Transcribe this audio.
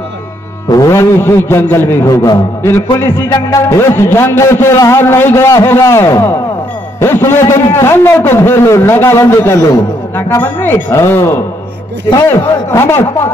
वो इसी जंगल में होगा। बिल्कुल इसी जंगल में। इस जंगल से बाहर नहीं गया होगा, इसलिए तुम जंगल को घेर लो, नाकाबंदी कर लो। नाकाबंदी? खामोश।